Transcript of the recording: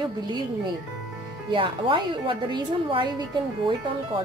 You believe me? Yeah, what the reason why we can grow it on cotton?